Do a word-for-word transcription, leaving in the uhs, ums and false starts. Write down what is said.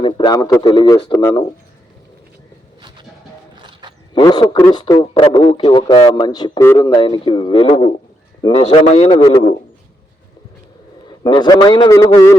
ప్రేమతో తెలియజేస్తున్నాను. యేసుక్రీస్తు ప్రభువుకి ఒక మంచి పేరుంది. ఆయనకి వెలుగు, నిజమైన వెలుగు, నిజమైన వెలుగు.